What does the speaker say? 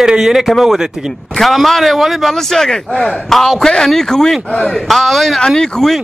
Ereeyene kama wada tegin. Kalamaanay waliba la sheegay aawkay aniika wiin aadayna aniika wiin.